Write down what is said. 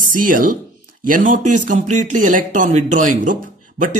Cl, NO2 is completely electron withdrawing group, but